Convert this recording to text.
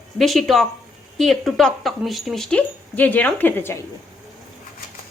বেশি টক কি একটু টক টক মিষ্টি মিষ্টি, যে যেরম খেতে চাইবে।